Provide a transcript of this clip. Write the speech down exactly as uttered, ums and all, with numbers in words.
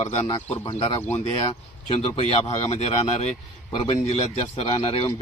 वर्धा, नागपूर, भंडारा, गोंदिया, चंद्रपूर या भागामध्ये राहणार आहे. परभणी जिल्ह्यात जास्त राहणार आहे.